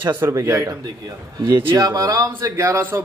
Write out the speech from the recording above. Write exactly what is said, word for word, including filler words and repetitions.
छह सौ रुपए की आइटम। ये आइटम देखिए आप, ये ये चीज़ देखो। आप आराम से ग्यारह सौ।